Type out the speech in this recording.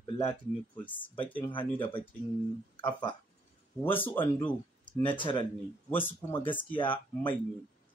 Black nipples, baƙin hannu da baƙin ƙafa. Wasu ondo natural ne, wasu kuma gaskiya mai ne.